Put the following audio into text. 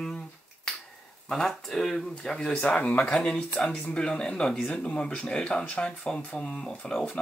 Man hat, ja, wie soll ich sagen, man kann ja nichts an diesen Bildern ändern. Die sind nun mal ein bisschen älter anscheinend von der Aufnahme.